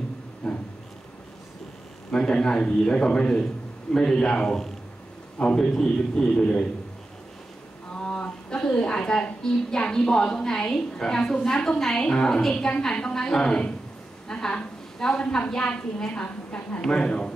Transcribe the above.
นะ มันจะง่ายดีแล้วก็ไม่ได้ยาว เอาเป็นที่เป็นที่ไปเลย อ๋อ ก็คืออาจจะมีอยากมีบ่อตรงไหน ครับ อยากสูบน้ำตรงไหน อ่า ไปติดกังหันตรงนั้นเลยนะคะ แล้วมันทำยากจริงไหมคะกังหัน ไม่หรอก